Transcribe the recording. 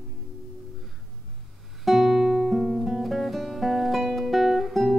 (no speech)